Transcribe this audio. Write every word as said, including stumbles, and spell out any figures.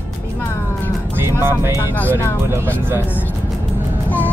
lima. lima Mei dua ribu delapan belas.